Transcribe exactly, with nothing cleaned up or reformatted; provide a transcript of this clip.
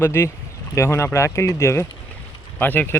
બધી બેહોને આપણે હાકી લીધી. હવે પાછળ.